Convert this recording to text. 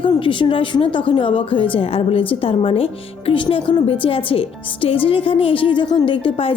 যখন কৃষ্ণ রায় শুনে তখনই অবাক হয়ে যায় আর বলে যে তার মানে কৃষ্ণ এখনো বেঁচে আছে। স্টেজের এখানে এসেই যখন দেখতে পায়।